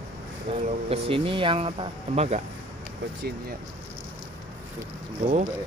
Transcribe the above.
Kalau ke sini yang apa? Tembaga. Pecin ya. Tuh. Tembaga ya.